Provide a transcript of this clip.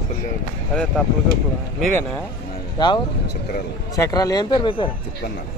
అదే తప్పులు మీవేనా? యావరు? చక్రాలు. చక్రాలు. ఏం పేరు మీ పేరు? తిప్పన్న.